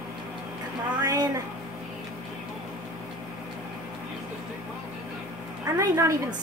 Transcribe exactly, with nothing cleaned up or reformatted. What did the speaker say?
Come on. I might not even